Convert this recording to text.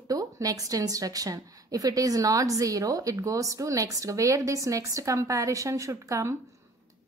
To next instruction. If it is not 0, it goes to next. Where this next comparison should come?